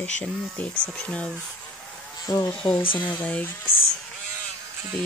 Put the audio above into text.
With the exception of little holes in her legs. The